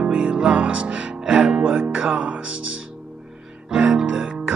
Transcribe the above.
We lost. At what cost? At the